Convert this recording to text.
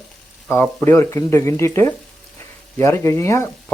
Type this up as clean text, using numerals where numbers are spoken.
அப்படியே ஒரு கிண்டு கிண்டிட்டு இறக்கி வைங்க.